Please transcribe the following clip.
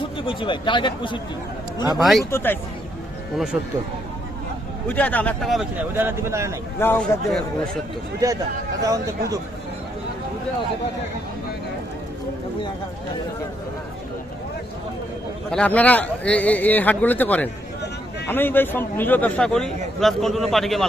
65 কইছি ভাই, টার্গেট 65। ভাই। 69 চাইছি। 69। ওইটাই দাম, 1 টাকা বেশি নাই, ওইটা দিবে না নাই। 69। ওইটাই দাম, আচ্ছা এখন বুঝুক। তাহলে আপনারা এই হাটগুলোতে করেন? আমি ভাই সব নিজেও ব্যবসা করি, প্লাস কন্টিনিউ পার্টিকে মাল।